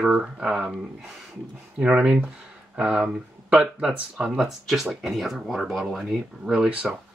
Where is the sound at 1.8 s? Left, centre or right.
Centre.